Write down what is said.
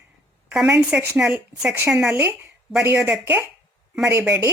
Comment ಸೆಕ್ಷನ್ನಲ್ಲಿ ಬರೆಯೋದಕ್ಕೆ ಮರಿಬೇಡಿ.